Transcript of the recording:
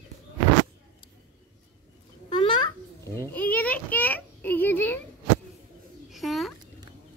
মামা, এখানে কে? এখানে, হ্যাঁ।